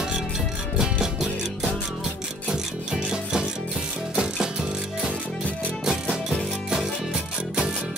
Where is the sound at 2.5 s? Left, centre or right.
Centre.